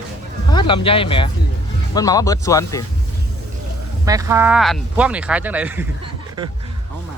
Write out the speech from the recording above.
พาดลำไยแหม มันมาว่าเบิดสวนสิ แม่ค้าอันพวกนี่ขายจังไหน เอามา